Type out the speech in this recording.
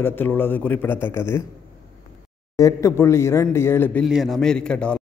இடத்தில் உள்ளது குறிப்பிடத்தக்கது. 8.27 பில்லியன் அமெரிக்க டாலர்.